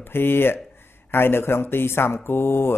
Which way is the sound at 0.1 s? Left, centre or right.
Left.